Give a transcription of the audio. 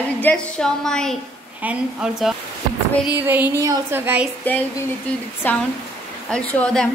I will just show my hen also. It's very rainy also, guys. There will be little bit sound. I'll show them.